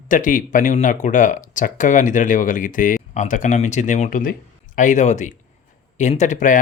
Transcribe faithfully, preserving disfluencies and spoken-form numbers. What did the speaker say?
ఎంతటి పని ఉన్నా కూడా చక్కగా నిద్ర లేవగలిగితే అంతకన్నా మించింది ఏముంటుంది? ఐదవది, ఎంతటి ప్రయాణం.